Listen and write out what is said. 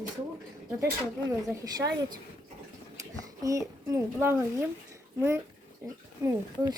ЗСУ за те, що вони нас захищають. І, ну, благо їм ми, ну,